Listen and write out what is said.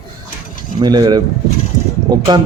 உண்மையிலே உட்காந்து.